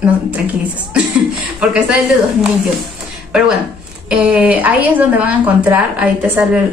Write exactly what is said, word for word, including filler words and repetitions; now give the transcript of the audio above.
No, tranquilizos, porque está el de dos mil veintiuno. Pero bueno, eh, ahí es donde van a encontrar, ahí te sale.